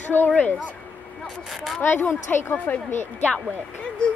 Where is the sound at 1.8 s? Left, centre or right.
Left.